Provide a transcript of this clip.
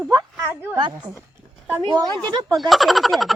વાત કહું. તમે ઓવન જેટલો પગાર છે તે.